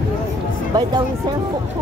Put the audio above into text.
By the way, sir,